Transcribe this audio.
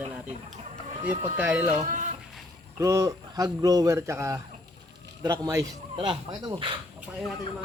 Natin. Ito yung pagkain nila, oh. Hog grower tsaka drak mais. Tara, pakita mo. Papakain natin yung mga